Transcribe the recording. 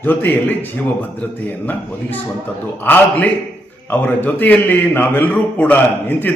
ಜೊತೆಯಲ್ಲಿ ಜೀವ ಭದ್ರತೆಯನ್ನು ಒದಗಿಸುವಂಥದ್ದು ಆಗಲಿ. ಅವರ ಜೊತೆಯಲ್ಲಿ ನಾವೆಲ್ಲರೂ ಕೂಡ ನಿಂತಿದ್ದೇವೆ.